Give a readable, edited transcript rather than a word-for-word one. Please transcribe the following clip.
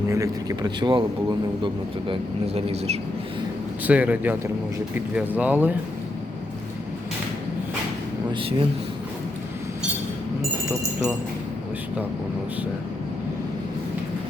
Електрики працювали, було неудобно, туди не залізеш. Цей радіатор ми вже підв'язали. Ось він. Ну, тобто, ось так воно все.